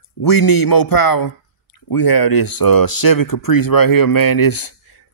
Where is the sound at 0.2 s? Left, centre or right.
Left.